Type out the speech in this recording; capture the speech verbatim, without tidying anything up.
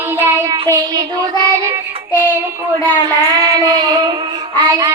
പെയ്തു തരും തേൻ കുടമാണ്. അലി.